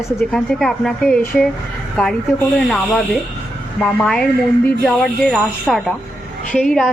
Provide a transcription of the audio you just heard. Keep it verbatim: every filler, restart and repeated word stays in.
যেখান থেকে আপনাকে এসে গাড়িতে করে নামাবে বা মায়ের মন্দির যাওয়ার যে রাস্তাটা, সেই।